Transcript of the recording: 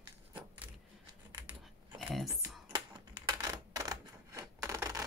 S.